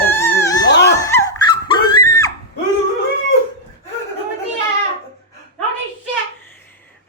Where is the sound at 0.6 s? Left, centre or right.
Left.